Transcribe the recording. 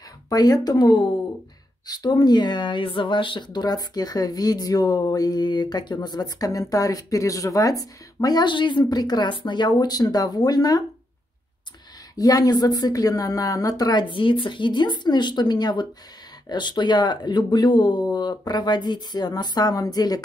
Поэтому что мне из-за ваших дурацких видео и, как его назвать, комментариев переживать? Моя жизнь прекрасна, я очень довольна. Я не зациклена на традициях. Единственное, что меня вот, что я люблю проводить на самом деле.